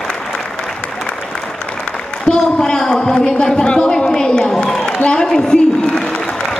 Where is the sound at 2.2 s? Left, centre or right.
Centre.